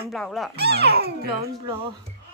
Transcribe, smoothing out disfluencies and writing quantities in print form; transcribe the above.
Nplaum los? Nplaum nplaum.